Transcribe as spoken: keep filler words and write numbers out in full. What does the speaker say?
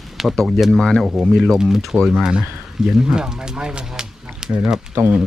พอตกเย็นมาเนี่ยโอ้โหมีลมโชยมานะเย็นมาก ไม่ไม่ไม่ให้ เลยนะครับต้อง